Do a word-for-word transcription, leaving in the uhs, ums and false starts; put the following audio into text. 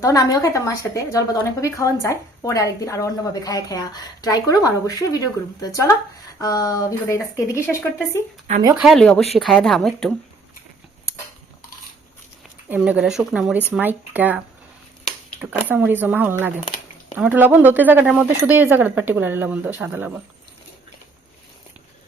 তখন আমিও খাইতাম মার সাথে। জলভাত অনেকভাবেই খাওয়ান যায়, পরে আরেকদিন আরো অন্যভাবে খায়া খায়া ট্রাই করুম আর অবশ্যই ভিডিও করুম। তো চলো, ভিডিওটা আজকে এদিকে শেষ করতেছি। আমিও খায়া লই, অবশ্যই খায়া ধামো একটু। এমনি করে শুকনা মরিচ মাইকা, একটু কাঁচা মরিচও মাহল লাগে। আমার একটু লবণ ধরতে জায়গাটার মধ্যে, শুধু এই জায়গাটা পার্টিকুলার লবণ তো, সাদা লবণ।